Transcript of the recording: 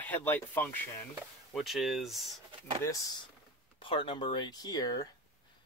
Headlight function, which is this part number right here.